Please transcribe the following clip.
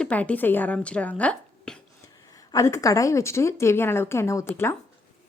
பேட்டி செய்ய ஆரம்பிச்சிடுறாங்க. அதுக்கு கடாய் வச்சுட்டு தேவையான அளவுக்கு எண்ணெய் ஊற்றிக்கலாம்.